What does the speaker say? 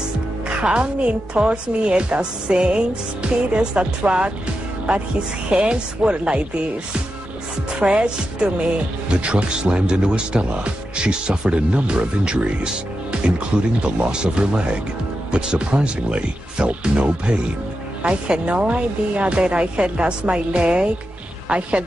Coming towards me at the same speed as the truck, but his hands were like this, stretched to me. The truck slammed into Estela. She suffered a number of injuries, including the loss of her leg, but surprisingly felt no pain. I had no idea that I had lost my leg. I had